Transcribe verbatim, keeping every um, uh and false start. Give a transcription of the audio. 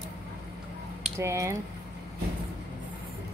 Then,